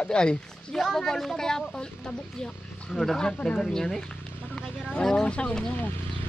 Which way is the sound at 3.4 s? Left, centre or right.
Centre.